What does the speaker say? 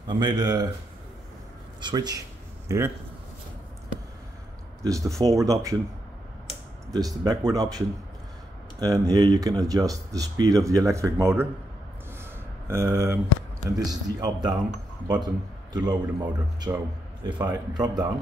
I made a switch here. This is the forward option, this is the backward option, and here you can adjust the speed of the electric motor. And this is the up-down button to lower the motor. So if I drop down,